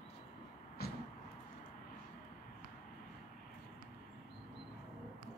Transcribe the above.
(no speech)